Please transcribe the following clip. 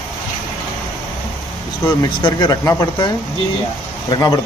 इसको मिक्स करके रखना पड़ता है? जी भैया। रखना पड़ता है।